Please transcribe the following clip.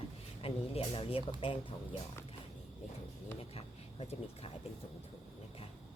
อันนี้เราเรียกว่าแป้งทองหยอดค่ะนี่ในถุงนี้นะคะเขาจะมีขายเป็นถุงๆนะคะ